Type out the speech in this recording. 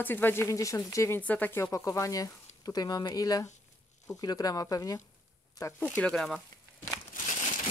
2,99 za takie opakowanie. Tutaj mamy ile? Pół kilograma pewnie. Tak, pół kilograma.